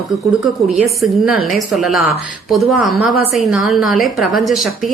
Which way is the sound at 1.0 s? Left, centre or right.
Centre.